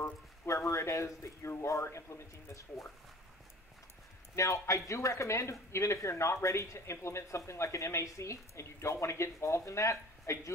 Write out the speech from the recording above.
whoever it is that you are implementing this for. Now, I do recommend, even if you're not ready to implement something like an MAC and you don't want to get involved in that, I do